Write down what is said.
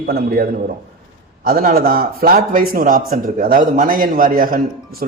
பண்ண முடியாதுன்னு வரும். அதனால தான் ஃப்ளாட் வைஸ்னு ஒரு ஆப்ஷன் இருக்குது. அதாவது மனை எண் வாரியாக.